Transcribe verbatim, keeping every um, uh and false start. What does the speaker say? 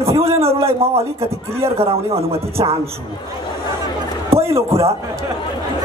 कन्फ्युजनहरूलाई म अलिकति क्लियर गराउने अनुमति चाहन्छु। पहिलो कुरा।